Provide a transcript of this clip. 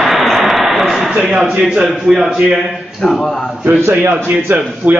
就是正要接正，负要接负，就是正要接正，负要。